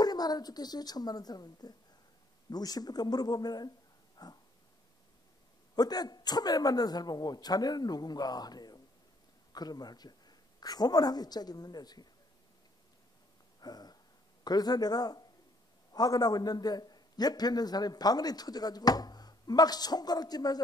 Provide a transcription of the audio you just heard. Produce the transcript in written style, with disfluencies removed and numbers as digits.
말해 죽겠어요. 처음 만난 사람한테. 누구십니까? 물어보면 어때? 처음에 만난 사람 보고 자네는 누군가 하래요. 그런 말 하지. 교만하게 짝 있는 녀석이에요. 그래서 내가 화가 나고 있는데 옆에 있는 사람이 방울이 터져가지고 막 손가락질하면서.